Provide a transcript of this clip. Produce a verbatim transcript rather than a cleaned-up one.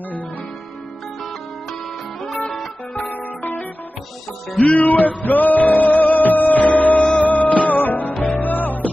You were gone.